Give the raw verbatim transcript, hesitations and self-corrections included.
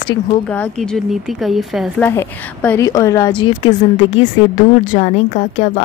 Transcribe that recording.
होगा कि जो नीति का ये फैसला है परी और राजीव की ज़िंदगी से दूर जाने का, क्या।